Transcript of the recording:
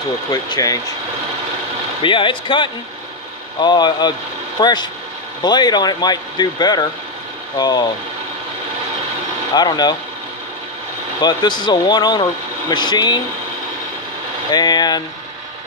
To a quick change. But yeah, it's cutting. A fresh blade on it might do better. I don't know. But this is a one owner machine, and